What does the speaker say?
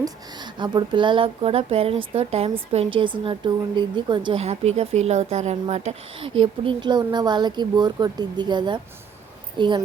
అప్పుడు పిల్లలకు కూడా పేరెంట్స్తో టైం స్పెండ్ చేసినట్టు ఉండిద్ది, కొంచెం హ్యాపీగా ఫీల్ అవుతారనమాట. ఎప్పుడు ఇంట్లో ఉన్న వాళ్ళకి బోర్ కొట్టిద్ది కదా. ఇక.